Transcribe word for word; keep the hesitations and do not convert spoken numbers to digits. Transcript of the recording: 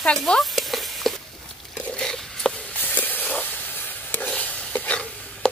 থাকবো।